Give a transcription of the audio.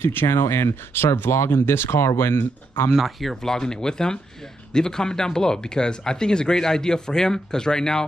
YouTube channel and start vlogging this car when I'm not here vlogging it with him? Yeah. Leave a comment down below, because I think it's a great idea for him, because right now